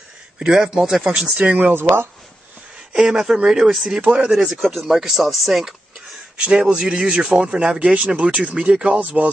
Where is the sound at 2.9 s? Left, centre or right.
Centre.